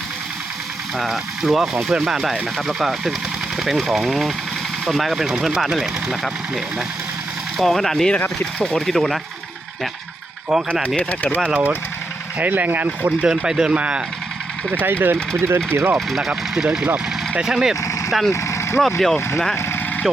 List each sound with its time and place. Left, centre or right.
0.9 s speech: centre
7.6 s speech: centre
10.5 s speech: centre
10.8 s speech: left
11.4 s speech: right
13.2 s speech: centre
14.7 s speech: right
16.0 s speech: centre
17.4 s speech: centre
18.1 s speech: centre
18.3 s vehicle: left
18.8 s speech: centre